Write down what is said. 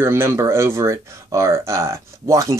Remember over at our Walking